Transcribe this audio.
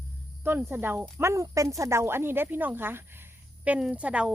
ต้นสะเดา มันเป็นสะเดาอันนี้ได้พี่น้องคะ เป็นสะเดา